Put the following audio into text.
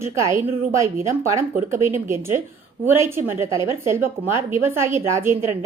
500 ரூபாய் வீதம் பணம் கொடுக்க வேண்டும் என்று ஊராட்சி மன்ற தலைவர் செல்வகுமார் விவசாயி ராஜேந்திரன்.